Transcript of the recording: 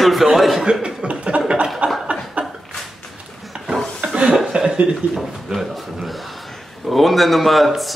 Für euch. Runde Nummer